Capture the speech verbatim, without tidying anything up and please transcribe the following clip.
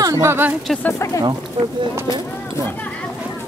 On, Bubba, just a second. No? Yeah.